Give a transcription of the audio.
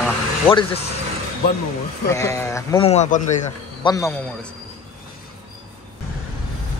What is this? Bun momo. ए, मोमोमा बन रहेछ, बनमा मोमो रहेछ।